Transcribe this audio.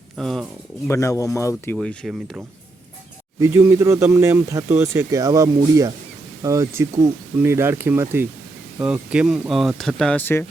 બનાવવામાં આવતી હોય છે મિત્રો. બીજું મિત્રો, તમને એમ થતું હશે કે આવા મૂળિયા ચીકુની ડાળખીમાંથી કેમ થતા હશે?